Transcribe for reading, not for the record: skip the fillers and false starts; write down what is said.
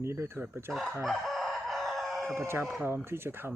นี้ด้วยเถิดพระเจ้าข้า ข้าพเจ้าพร้อมที่จะทำ